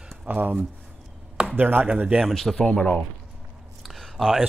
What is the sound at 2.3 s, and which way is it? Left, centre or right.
Speech, centre.